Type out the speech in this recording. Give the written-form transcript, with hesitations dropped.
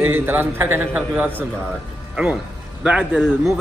إيه، انت لازم تحرك عشان تحرك بداية السنفر هذا. عموما بعد ال move.